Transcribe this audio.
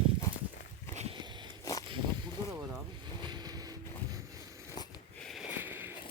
Bak burada da var abi.